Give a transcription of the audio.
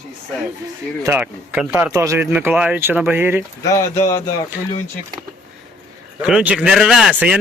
Сервіс, серйозно. Так, кантар теж від Миколаївича на Багірі. Да, колюнчик. Ключик, не рвеся, я.